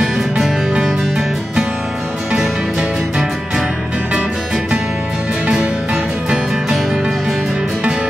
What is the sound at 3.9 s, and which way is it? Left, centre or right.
Music, right.